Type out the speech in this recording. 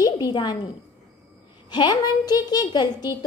बीरानी। है मंत्री की गलती।